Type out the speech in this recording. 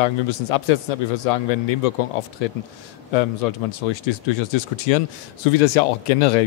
Wir müssen es absetzen, aber ich würde sagen, wenn Nebenwirkungen auftreten, sollte man es durchaus diskutieren, so wie das ja auch generell